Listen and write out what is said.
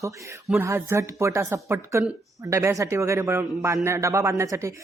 म्हणून हा झटपट असा पटकन डब्यासाठी वगैरे डबा बांधण्यासाठी.